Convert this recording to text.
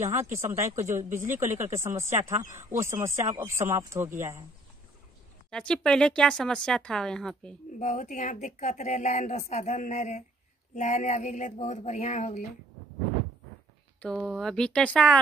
यहाँ के समुदाय को जो बिजली को लेकर के समस्या था वो समस्या अब समाप्त हो गया है। चाची, पहले क्या समस्या था यहाँ पे? बहुत यहाँ दिक्कत रहे, लाइन रो साधन नहीं रहे, लाइन आबि गेलै तो बहुत बढ़िया हो गेलै। तो अभी कैसा?